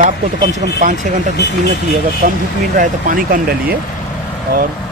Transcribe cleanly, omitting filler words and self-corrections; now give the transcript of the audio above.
आपको तो कम से कम 5-6 घंटा धूप मिलना चाहिए। अगर कम धूप मिल रहा है तो पानी कम डालिए और।